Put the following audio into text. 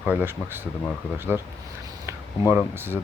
Paylaşmak istedim arkadaşlar. Umarım size